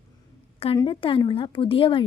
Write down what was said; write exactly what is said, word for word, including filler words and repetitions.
കണ്ടെത്താനുള്ള പുതിയ വഴി.